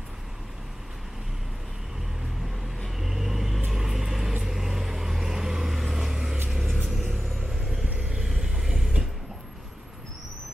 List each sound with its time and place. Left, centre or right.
3.0 s vehicle: centre
6.5 s music: centre
7.3 s vehicle: centre
7.8 s vehicle: right
8.2 s mechanisms: centre